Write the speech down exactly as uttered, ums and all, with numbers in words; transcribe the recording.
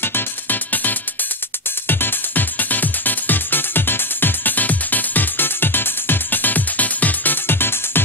(no speech)